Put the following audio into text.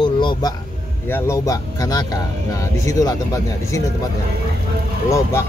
Lobak ya, Lobak Kanaka. Nah, disitulah tempatnya, di sini tempatnya. Lobak.